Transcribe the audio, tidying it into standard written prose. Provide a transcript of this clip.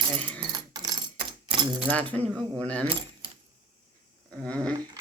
Zacząć w ogóle.